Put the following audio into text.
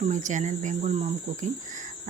To my channel Bengal Mom Cooking.